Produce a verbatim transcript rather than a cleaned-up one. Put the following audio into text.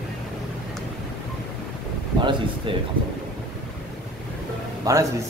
마이너스 있을 때 감사합니다. 마이너스 있을.